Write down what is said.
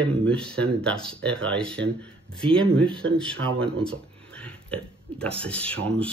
Müssen das erreichen, wir müssen schauen und so. Das ist schon.